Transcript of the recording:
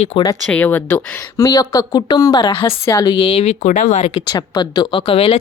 కూడా చేయవద్దు. మీ యొక్క కుటుంబ రహస్యాలు ఏవి కూడా వారికి చెప్పొద్దు. ఒకవేళ